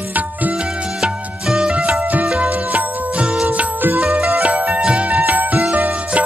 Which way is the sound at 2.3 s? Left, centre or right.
Right.